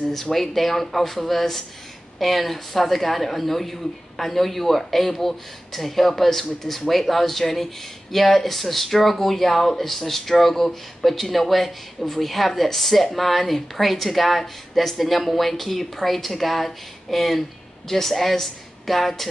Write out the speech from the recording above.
This weight down off of us. And Father God, I know you are able to help us with this weight loss journey. Yeah, it's a struggle, y'all. It's a struggle. But you know what? If we have that set mind and pray to God, that's the number one key. Pray to God and just ask God to